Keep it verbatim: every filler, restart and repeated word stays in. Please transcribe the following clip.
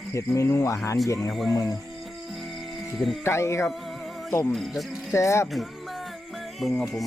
เฮ็ดเมนูอาหารเย็นครับผมมื้อนี้ สิเป็นไก่ครับ ต้มแซ่บๆนี่ เบิ่งครับผม.